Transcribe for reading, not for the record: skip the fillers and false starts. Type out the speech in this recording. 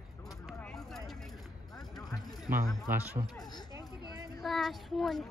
Come on, last one. Last one.